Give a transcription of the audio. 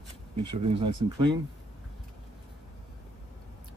Make sure everything's nice and clean.